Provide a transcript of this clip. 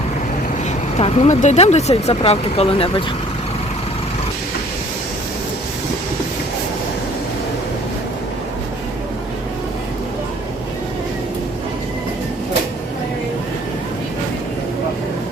Так, ну ми дійдемо до цієї заправки коли-небудь.